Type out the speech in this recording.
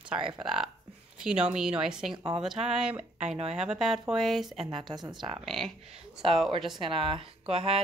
Sorry for that. If you know me, you know I sing all the time. I know I have a bad voice, and that doesn't stop me. So we're just gonna go ahead.